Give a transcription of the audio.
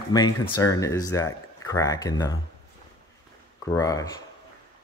Main concern is that crack in the garage.